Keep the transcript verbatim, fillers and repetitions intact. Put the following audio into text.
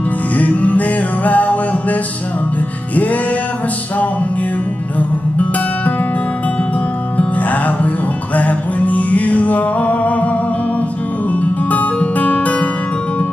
In there I will listen to every song you know. I will clap when you are through.